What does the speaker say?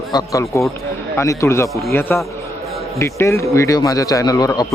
अक्कलकोट आणि तुळजापूर याचा detailed video माझ्या चॅनलवर.